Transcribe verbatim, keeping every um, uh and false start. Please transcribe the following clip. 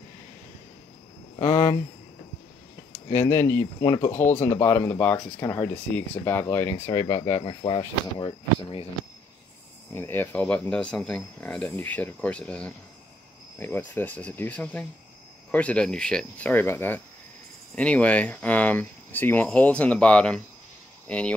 Um, and then you want to put holes in the bottom of the box. It's kinda hard to see because of bad lighting. Sorry about that. My flash doesn't work for some reason. Maybe the A F L button does something. Ah, it doesn't do shit. Of course it doesn't. Wait, what's this? Does it do something? Of course it doesn't do shit. Sorry about that. Anyway, um, so you want holes in the bottom, and you